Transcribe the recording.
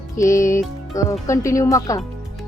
हे कंटिन्यू मका.